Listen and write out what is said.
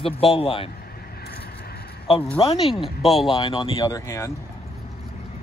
The bowline. A running bowline, on the other hand,